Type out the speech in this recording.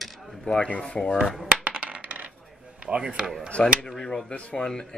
Blocking 4. Blocking 4. So I need to reroll this one.